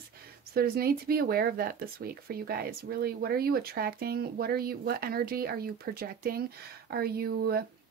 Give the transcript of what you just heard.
So there's need to be aware of that this week for you guys. Really, what are you attracting? What energy are you projecting? Are you